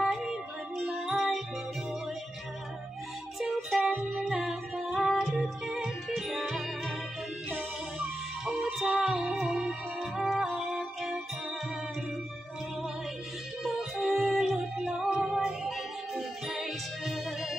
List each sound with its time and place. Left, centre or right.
0.0 s music: centre
3.3 s music: centre
8.5 s music: centre
13.7 s music: centre